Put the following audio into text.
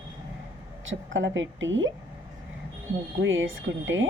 చుక్కలు పెట్టి ముగ్గు వేసుకుంటే.